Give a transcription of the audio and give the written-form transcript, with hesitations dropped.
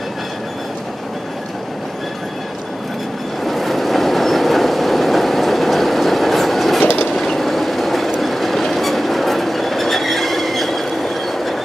(no speech)